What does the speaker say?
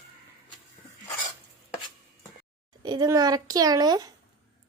ഇത് നിറയ്ക്കുകയാണ്.